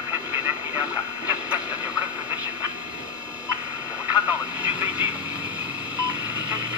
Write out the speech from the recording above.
Appears to be an anti-aircraft just west of your current position. 我们看到了敌军飞机。